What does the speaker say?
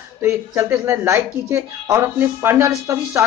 तो ये चलते चलते लाइक कीजिए और अपने पढ़ने वाले सभी।